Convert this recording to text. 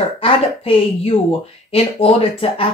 Ad pay you in order to